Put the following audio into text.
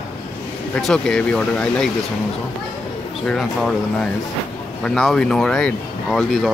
It's okay, we order. I like this one also. Sweet and sour is nice. But now we know, right? All these.